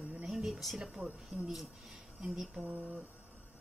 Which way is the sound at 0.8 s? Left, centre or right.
Centre.